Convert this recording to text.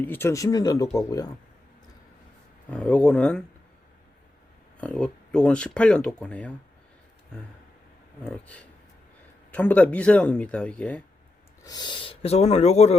2016년도 거고요. 요거는 18년도 거네요. 이렇게 전부 다 미사용입니다, 이게. 그래서 오늘 요거를